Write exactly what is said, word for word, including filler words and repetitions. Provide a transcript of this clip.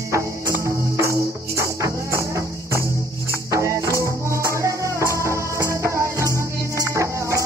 (no speech)